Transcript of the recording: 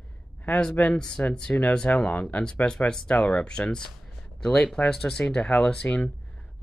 Has been since who knows how long. Unspecified stellar eruptions. The late Pleistocene to Holocene.